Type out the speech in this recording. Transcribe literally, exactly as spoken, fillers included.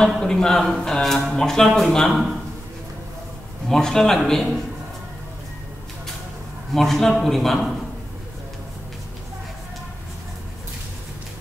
পরিমাণ মশলার পরিমাণ, মশলা লাগবে, মশলার পরিমাণ।